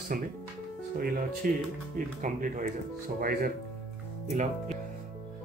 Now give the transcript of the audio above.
వస్తుంది. సో ఇలా వచ్చి ఇది complete visor. So visor ఇలా.